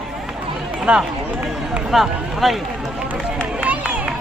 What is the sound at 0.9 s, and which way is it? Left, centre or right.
Speech, right.